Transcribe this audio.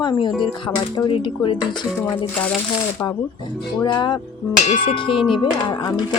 আমি ওদের খাবারটাও রেডি করে দিয়েছি, তোমাদের দাদা ভাই আর বাবুর। ওরা এসে খেয়ে নেবে, আর আমি তো।